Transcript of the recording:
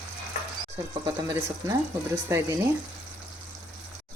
ಸ್ವಲ್ಪ ಕೊತ್ತಂಬರಿ ಸೊಪ್ಪನ್ನ ಉದುರಿಸ್ತಾ ಇದ್ದೀನಿ.